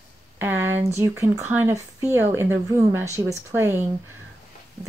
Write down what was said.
And you can kind of feel in the room as she was playing.